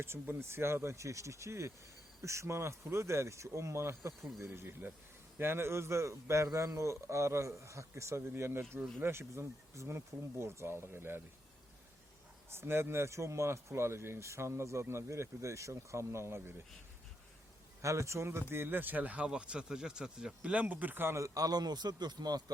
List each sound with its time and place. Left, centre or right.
0.0 s speech: right
4.4 s speech: right
6.5 s speech: right
8.4 s speech: right
12.5 s speech: right
17.8 s speech: right
21.2 s speech: right